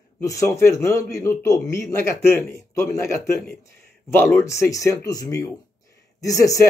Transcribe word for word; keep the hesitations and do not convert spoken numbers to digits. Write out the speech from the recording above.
No São Fernando e no Tomi Nagatani, Tomi Nagatani, valor de seiscentos mil. dezessete.